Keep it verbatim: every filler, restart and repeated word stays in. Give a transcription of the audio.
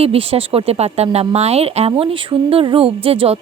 বিশ্বাস করতে পারতাম না। মায়ের এমনই সুন্দর রূপ যে যত।